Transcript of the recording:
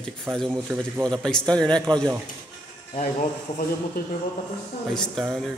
Tem que fazer o motor, vai ter que voltar pra standard, né, Claudião? É, aí volta, for fazer o motor pra voltar pra standard. Pra standard.